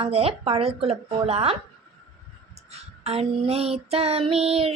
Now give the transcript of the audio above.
வாங்க பாடலுக்குள்ளே போகலாம். அன்னை தமிழ்.